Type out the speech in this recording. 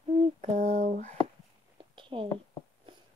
Here we go. Okay.